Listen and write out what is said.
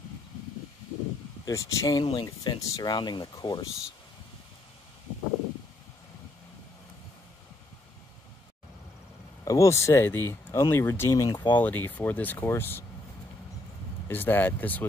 There's chain link fence surrounding the course. I will say the only redeeming quality for this course is that this was